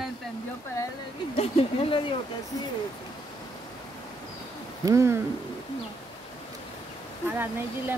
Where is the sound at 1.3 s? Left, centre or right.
Left.